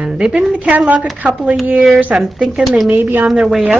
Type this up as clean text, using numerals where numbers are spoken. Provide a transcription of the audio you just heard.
they've been in the catalog a couple of years. I'm thinking they may be on their way out.